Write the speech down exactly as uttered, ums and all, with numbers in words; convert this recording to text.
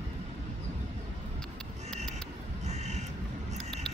(no speech)